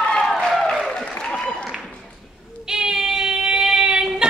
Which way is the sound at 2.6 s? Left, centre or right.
Centre.